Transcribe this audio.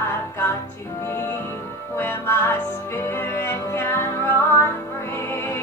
I've got to be where my spirit can run free.